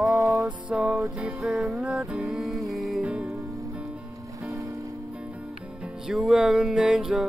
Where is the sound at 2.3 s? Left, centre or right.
Centre.